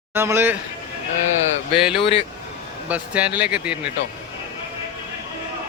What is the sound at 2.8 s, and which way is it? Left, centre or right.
Speech, centre.